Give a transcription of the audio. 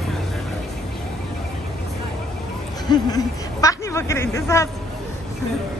पानी बोकेर हिँड्दैछ।